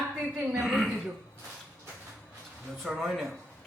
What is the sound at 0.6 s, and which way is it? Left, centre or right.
Speech, centre.